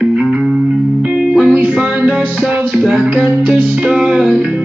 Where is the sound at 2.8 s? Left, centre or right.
Centre.